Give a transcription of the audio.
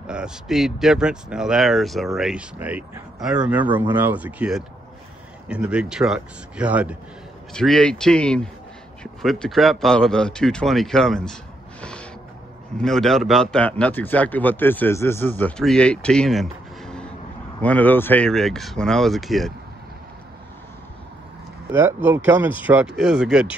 Speed difference. Now there's a race, mate. I remember them when I was a kid in the big trucks. God, 318 whipped the crap out of a 220 Cummins. No doubt about that. And that's exactly what this is. This is the 318 and one of those hay rigs when I was a kid. That little Cummins truck is a good